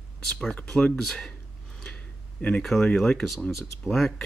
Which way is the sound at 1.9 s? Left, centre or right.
Left.